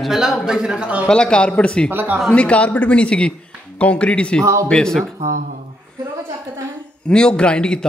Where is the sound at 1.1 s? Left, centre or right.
Centre.